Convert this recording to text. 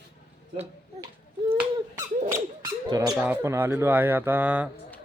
तर आता आपण आलेलो आहे आता.